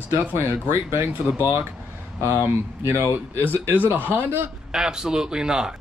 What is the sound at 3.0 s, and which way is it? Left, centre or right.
Speech, right.